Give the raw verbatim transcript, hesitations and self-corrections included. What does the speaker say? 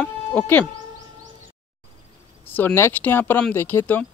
Okay, so next यहाँ पर हम देखें तो।